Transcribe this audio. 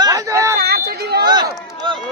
चारचोटि।